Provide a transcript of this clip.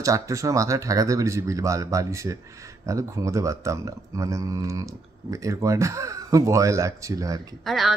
4টের সময় মাথায় ঠেকাতে পেরেছি বালিশে, নাহলে ঘুমোতে পারতাম না, মানে এরকম একটা ভয় লাগছিল আর কি। আর।